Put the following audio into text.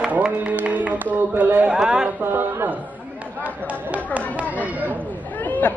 Poin untuk PLN 14.